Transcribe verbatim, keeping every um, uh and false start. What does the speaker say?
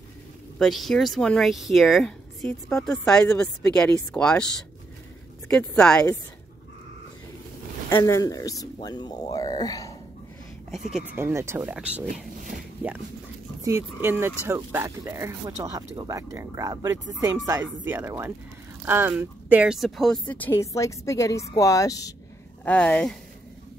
But here's one right here. See, it's about the size of a spaghetti squash. It's good size. And then there's one more. I think it's in the tote, actually. Yeah. See, it's in the tote back there, which I'll have to go back there and grab, but it's the same size as the other one. Um, they're supposed to taste like spaghetti squash. Uh,